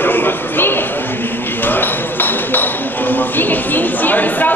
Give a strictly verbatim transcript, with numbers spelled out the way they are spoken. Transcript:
Вика, Вика, кинь, сразу.